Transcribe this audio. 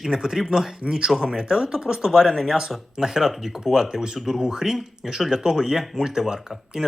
І не потрібно нічого мити, але то просто варене м'ясо. Нахера тоді купувати усю дорогу хрінь, якщо для того є мультиварка. І не